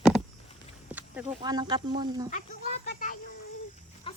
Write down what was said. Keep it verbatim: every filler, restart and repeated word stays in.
Tagukuha ng katmon, no? At kukuha pa tayong.